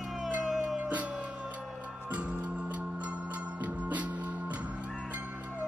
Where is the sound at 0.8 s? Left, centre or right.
Right.